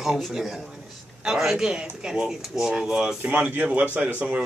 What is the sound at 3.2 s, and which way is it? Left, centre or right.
A man's voice, right.